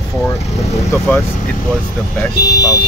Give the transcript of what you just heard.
For the both of us, it was the best pav.